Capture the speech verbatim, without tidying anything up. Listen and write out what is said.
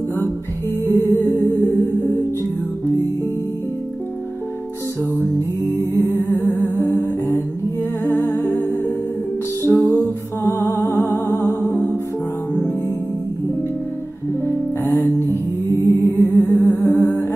Appear to be so near and yet so far from me, and here.